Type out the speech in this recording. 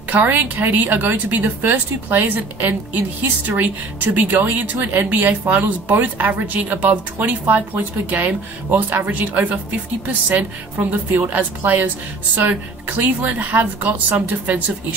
Curry and KD are going to be the first two players in history to be going into an NBA Finals, both averaging above 25 points per game, whilst averaging over 50% from the field as players. So Cleveland have got some defensive issues.